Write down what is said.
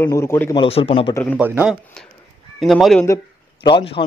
100 கோடிக்கு மேலே வசூல் பண்ணப்பட்டிருக்குன்னு பார்த்தீங்கன்னா, இந்த மாதிரி வந்து ராஞ்ச்ஹான்.